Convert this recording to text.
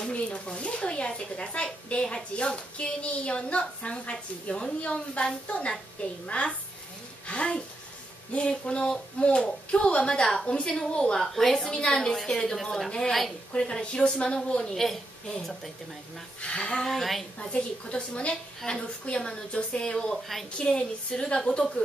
ミの方にお問い合わせください。084-924-3844番となっています。はい。ね、このもう今日はまだお店の方はお休みなんですけれどもね、これから広島の方に、ちょっと行ってまいります。はい。まあ、ぜひ今年もね、福山の女性をきれいにするがごとく。